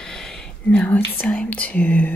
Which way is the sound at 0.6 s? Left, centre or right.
Centre.